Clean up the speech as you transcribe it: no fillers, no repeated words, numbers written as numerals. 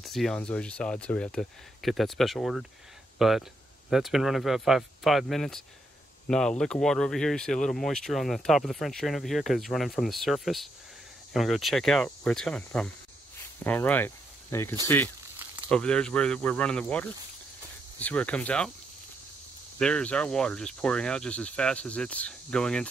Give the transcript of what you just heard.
Zeon Zoysia sod, so we have to get that special ordered. But that's been running for about five minutes. Not a lick of water over here. You see a little moisture on the top of the French drain over here because it's running from the surface. And we'll go check out where it's coming from. All right, now you can see over there's where we're running the water. This is where it comes out. There's our water just pouring out just as fast as it's going into.